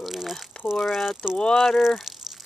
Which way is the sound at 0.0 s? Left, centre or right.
Centre.